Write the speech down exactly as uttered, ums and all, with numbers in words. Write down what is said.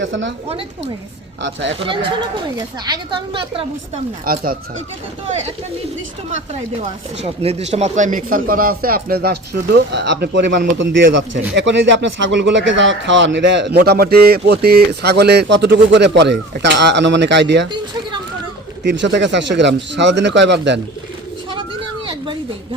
গেছে না? অনেক কমে গেছে। আচ্ছা, এখন আপনি টেনশনও কমে গেছে। আগে তো আমি মাত্রা বুঝতাম না। আচ্ছা আচ্ছা, এটাতে তো একটা নির্দিষ্ট মাত্রায় দেওয়া আছে, সব নির্দিষ্ট মাত্রায় মিক্সার করা আছে, আপনি জাস্ট শুধু আপনি পরিমাণ মতন দিয়ে যাচ্ছেন। এখন এই যে আপনি ছাগলগুলোকে যা খাওয়ান, এটা মোটামুটি প্রতি ছাগলে কতটুকু করে পড়ে, একটা আ- আনুমানিক আইডিয়া? তিনশো গ্রাম করে। তিনশো থেকে চারশো গ্রাম। সারাদিনে কয়বার দেন? সারাদিনে আমি একবারই দেই।